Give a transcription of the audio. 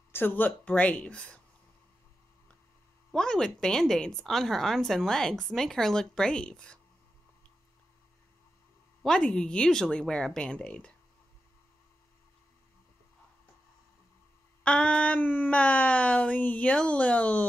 To look brave. Why would Band-Aids on her arms and legs make her look brave? Why do you usually wear a Band-Aid? I'm a yellow.